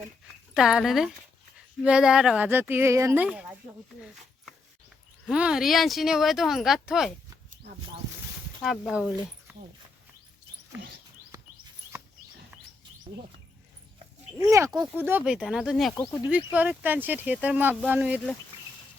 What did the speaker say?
તારે ને બે દાડા રવા જતી રહી નહીં. હા, રિયાંશીને હોય તો હંગાત થોય. આ બાઉલે નેકો કૂદો ભાઈ, તને તો નેકો કૂદવી જ પડે તાન છે ખેતરમાં આવવાનું એટલે.